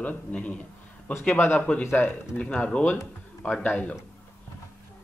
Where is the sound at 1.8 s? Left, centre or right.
Left.